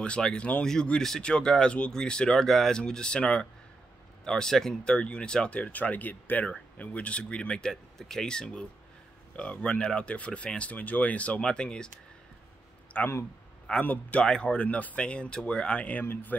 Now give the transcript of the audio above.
It's like, as long as you agree to sit your guys, we'll agree to sit our guys, and we'll just send our second and third units out there to try to get better. And we'll just agree to make that the case, and we'll run that out there for the fans to enjoy. And so my thing is, I'm a diehard enough fan to where I am